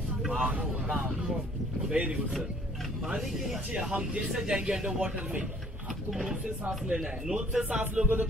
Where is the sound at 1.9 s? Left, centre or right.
Right.